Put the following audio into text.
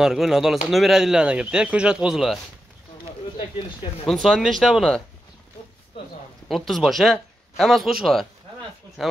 Ko'ringlar, xudo xohlasa nomer 1lardan kelibdi, ko'chat qo'zilar. O'ta kelishgan. Buni soni nechta buni? 30 ta soni. 30 bosh, ha? Hammasi qo'chqor. Hammasi qo'chqor.